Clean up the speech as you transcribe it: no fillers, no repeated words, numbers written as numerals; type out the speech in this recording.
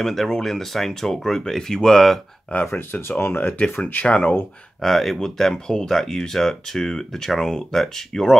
They're all in the same talkgroup, but if you were, for instance, on a different channel, it would then pull that user to the channel that you're